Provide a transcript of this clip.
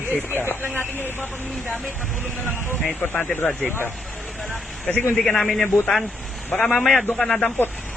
Safe ka. Check lang natin yung iba pang gamit. Patulong na lang ako. Ay, importante, Brad, safe ka. Patulong na lang. Kasi kung di ka namin inabutan, baka mamaya doon ka nadampot.